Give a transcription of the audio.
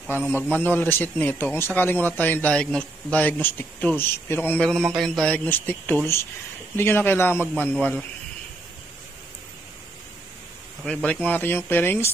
Paano mag-manual reset nito kung sakaling wala tayong diagnostic tools. Pero kung meron naman kayong diagnostic tools, hindi nyo na kailangan mag-manual. Okay, balik muna natin yung pairings.